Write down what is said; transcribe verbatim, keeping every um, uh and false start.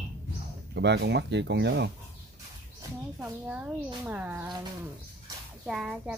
Rồi ba con mất gì con nhớ không? Nhớ không nhớ, nhưng mà cha cha.